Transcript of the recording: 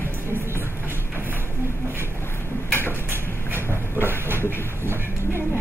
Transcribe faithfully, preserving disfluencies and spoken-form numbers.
Brak.